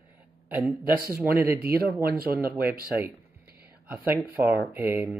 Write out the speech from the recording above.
And this is one of the dearer ones on their website. I think for